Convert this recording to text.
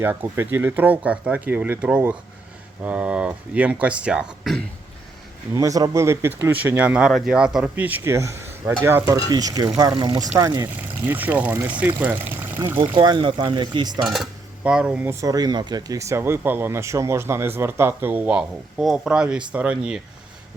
Як у 5-літровках, так і в літрових ємкостях. Ми зробили підключення на радіатор пічки. Радіатор пічки в гарному стані, нічого не сипе. Ну, буквально там якісь там пару мусоринок якихось випало, на що можна не звертати увагу. По правій стороні.